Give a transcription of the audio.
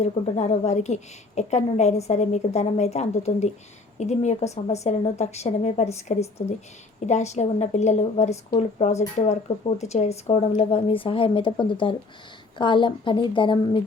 ఎదుర్కొంటున్నారో వారికి ఎక్కడి నుండి అయినా సరే మీకు ధనం అయితే అందుతుంది. ఇది మీ యొక్క సమస్యలను తక్షణమే పరిష్కరిస్తుంది. ఈ రాశిలో ఉన్న పిల్లలు వారి school project work పూర్తి చేసుకోవడంలో మీ సహాయం అయితే పొందుతారు. కాలం, పని, ధనం మీ.